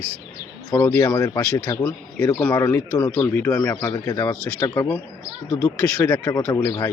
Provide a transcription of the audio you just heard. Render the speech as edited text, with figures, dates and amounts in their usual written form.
Follow দিয়ে আমাদের পাশেই থাকুন। এরকম আরও নিত্য নতুন ভিডিও আমি আপনাদেরকে দেওয়ার চেষ্টা করব। কিন্তু দুঃখের সহিত একটা কথা বলি ভাই।